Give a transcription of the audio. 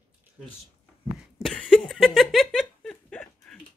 It's